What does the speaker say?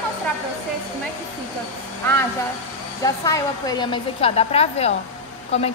Vou mostrar pra vocês como é que fica. Ah, já saiu a poeirinha, mas aqui, ó, dá pra ver, ó, como é